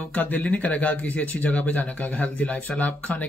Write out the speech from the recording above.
का दिल ही नहीं करेगा किसी अच्छी जगह पे जाने का। हेल्दी लाइफ आप खाने।